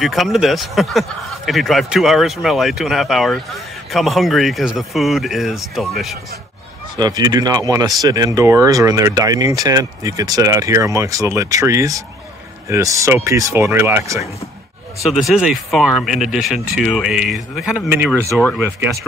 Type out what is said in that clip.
You come to this and you drive 2 hours from LA, 2.5 hours, come hungry because the food is delicious. So if you do not want to sit indoors or in their dining tent, you could sit out here amongst the lit trees. It is so peaceful and relaxing. So this is a farm in addition to a kind of mini resort with guest